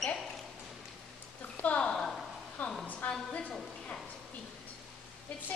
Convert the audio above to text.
Okay? The fog hums on little cat feet. It